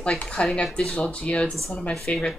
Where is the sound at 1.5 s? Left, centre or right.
Centre.